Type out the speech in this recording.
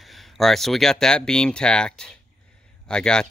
All right, so we got that beam tacked. I got